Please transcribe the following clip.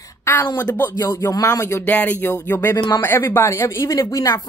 I don't want the book. Your mama, your daddy, your baby mama, everybody. Even if we not